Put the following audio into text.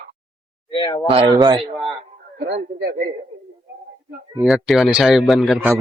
ભાઈ ભાઈ, એક્ટિવાની સાહેબ બંધ કરતા.